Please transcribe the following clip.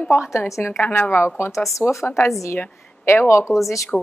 Importante no carnaval quanto à sua fantasia é o óculos escuro.